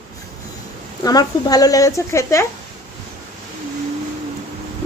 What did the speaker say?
আমার খুব ভালো লেগেছে খেতে।